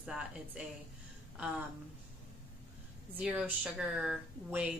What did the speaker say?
That it's a zero sugar whey.